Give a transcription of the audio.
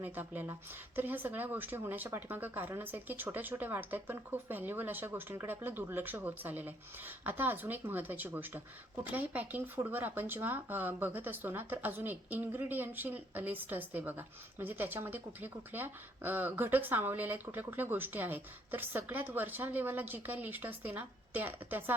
आहेत आपल्याला. तर ह्या सगळ्या गोष्टी होण्याच्या पाठीमागं कारणच आहेत की छोट्या छोट्या वाटत आहेत, पण खूप व्हॅल्युएबल अशा गोष्टींकडे आपलं दुर्लक्ष होत चाललेलं आहे. आता अजून एक महत्त्वाची गोष्ट, कुठल्याही पॅकिंग फूडवर आपण जेव्हा बघत असतो ना, तर अजून एक इन्ग्रेडियंटची लिस्ट असते बघा. म्हणजे त्याच्यामध्ये कुठले कुठल्या घटक सामावलेले आहेत, कुठल्या कुठल्या गोष्टी आहेत. तर सगळ्यात वरच्या लेवलला जी काही लिस्ट असते ना, त्याचा.